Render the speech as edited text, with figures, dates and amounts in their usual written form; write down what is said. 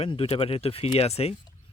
দুইটা ব্যাটারি তো ফ্রি আছেই।